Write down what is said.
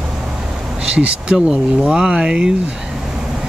She's still alive.